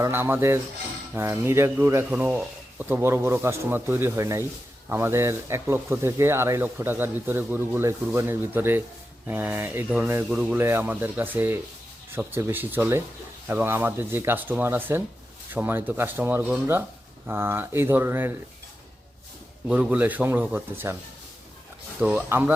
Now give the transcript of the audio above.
কারণ আমাদের মীর এগ্রোর এখনও অত বড় বড় কাস্টমার তৈরি হয় নাই। আমাদের 1 লক্ষ থেকে 2.5 লক্ষ টাকার ভিতরে গরুগুলো কুরবানির ভিতরে এই ধরনের গরুগুলো আমাদের কাছে সবচেয়ে বেশি চলে। এবং আমাদের যে কাস্টমার আছেন, সম্মানিত কাস্টমারগণরা এই ধরনের গরুগুলো সংগ্রহ করতে চান। তো আমরা।